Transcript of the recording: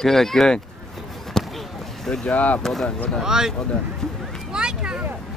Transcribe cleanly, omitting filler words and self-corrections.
Good, good. Good job. Well done, well done. Well done.